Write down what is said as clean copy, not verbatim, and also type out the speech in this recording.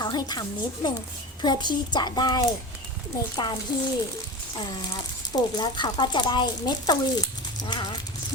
เขาให้ทำนิดนึงเพื่อที่จะได้ในการที่ ปลูกแล้วเขาก็จะได้ไม่ตุยนะคะ